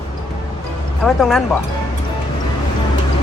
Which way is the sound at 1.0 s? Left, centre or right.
Centre.